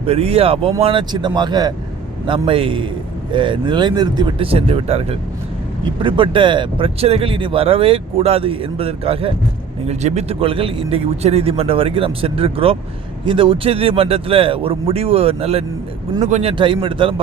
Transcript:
பெரிய அவமான சின்னமாக நம்மை நிலைநிறுத்திவிட்டு சென்று விட்டார்கள். இப்படிப்பட்ட பிரச்சனைகள் இனி வரவே கூடாது என்பதற்காக நீங்கள் ஜெபித்துக் கொள்ளுங்கள். இன்றைக்கு உச்சநீதிமன்றம் வரைக்கும் நாம் சென்றிருக்கிறோம். இந்த உச்சநீதிமன்றத்தில் ஒரு முடிவு நல்ல இன்னும் கொஞ்சம் டைம் எடுத்தாலும்.